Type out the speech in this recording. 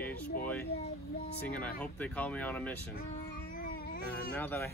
Aged boy singing I Hope They Call Me on a Mission. And now that I